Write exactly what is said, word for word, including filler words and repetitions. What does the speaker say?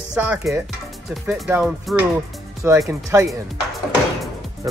Socket to fit down through so I can tighten.